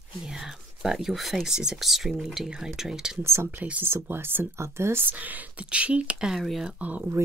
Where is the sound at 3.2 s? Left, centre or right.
Right.